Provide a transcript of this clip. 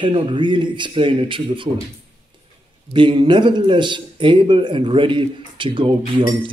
Cannot really explain it to the full, being nevertheless able and ready to go beyond.